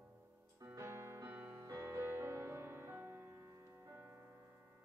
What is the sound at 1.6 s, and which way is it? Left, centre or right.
Music, right.